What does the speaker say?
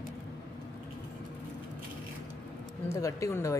ఇంత గట్టిగా ఉండవు.